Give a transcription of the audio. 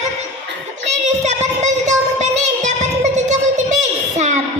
Maglinis, dapat matuto magtanim, dapat matuto tipid. Sabi.